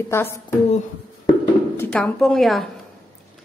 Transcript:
Aktivitasku di kampung ya.